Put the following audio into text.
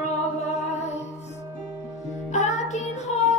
Our lives. I can